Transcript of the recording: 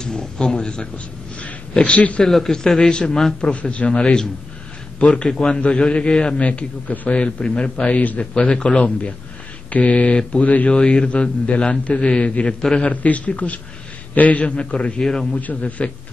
¿Cómo es esa cosa? Existe lo que usted dice, más profesionalismo, porque cuando yo llegué a México, que fue el primer país después de Colombia, que pude yo ir delante de directores artísticos, ellos me corrigieron muchos defectos.